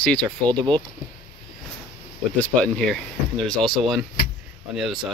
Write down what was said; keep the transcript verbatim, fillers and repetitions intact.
Seats are foldable with this button here, and there's also one on the other side.